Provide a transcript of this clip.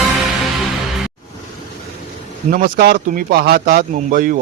नमस्कार, तुम्ही पाहतात मुंबई.